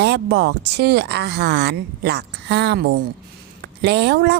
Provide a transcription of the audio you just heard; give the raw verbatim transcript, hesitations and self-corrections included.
และบอกชื่ออาหารหลักห้าโมง แล้วรับ